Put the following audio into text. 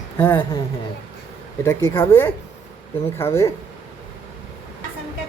হ্যাঁ হ্যাঁ হ্যাঁ, এটা কে খাবে? তুমি খাবে?